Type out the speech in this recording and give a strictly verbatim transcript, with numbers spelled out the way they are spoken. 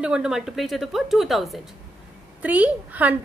കൊണ്ട് മൾട്ടിപ്ലൈ ചെയ്തപ്പോൾ two thousand three hundred.